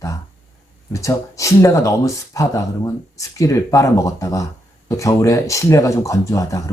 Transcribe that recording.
그렇죠? 실내가 너무 습하다 그러면 습기를 빨아먹었다가 또 겨울에 실내가 좀 건조하다.